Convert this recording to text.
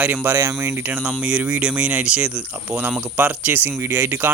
കാര്യം പറയാൻ വേണ്ടിയിട്ടാണ് നമ്മൾ ഈ ഒരു വീഡിയോ മെയിനായിട്ട് ചെയ്തത്. അപ്പോൾ നമുക്ക് പർച്ചേസിങ് വീഡിയോ ആയിട്ട് കാണാം.